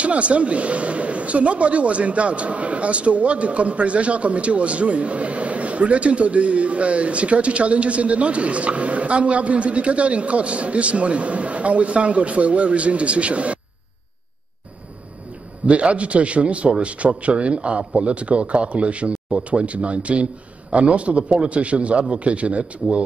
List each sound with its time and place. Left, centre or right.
0.0 s a man's voice: right
15.6 s a man's voice: right